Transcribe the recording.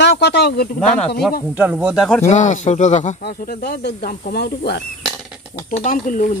কত? না না, তোমার কোনটা নেবো দেখো। না, সেটা দেখো। হ্যাঁ, সেটা দাও, দাম কমাও টুকু। আর অত দাম কি লোক।